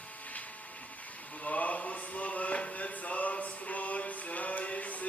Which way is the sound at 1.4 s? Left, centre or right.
Left.